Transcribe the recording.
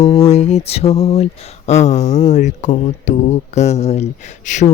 এ ছল আর কতকাল।